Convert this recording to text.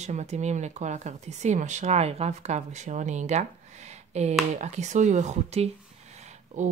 שמתאימים לכל הכרטיסים, אשראי, רב-קו, רישיון נהיגה. הכיסוי הוא איכותי.